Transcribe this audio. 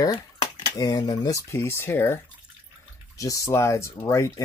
And then this piece here just slides right